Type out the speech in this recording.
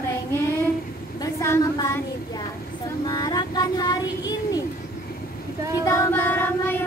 Renge bersama panitia semarakan hari ini. Kita lomba ramai.